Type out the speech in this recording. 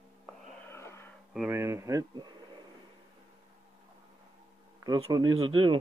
But I mean, it does what it needs to do.